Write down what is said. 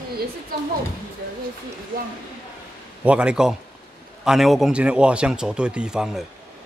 也是中后皮的，这是5万5。我跟你讲，按呢我讲真的，我好像走对地方了。